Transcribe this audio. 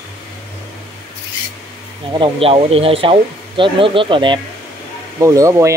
Cái thùng dầu thì hơi xấu, kết nước rất là đẹp, bô lửa bô.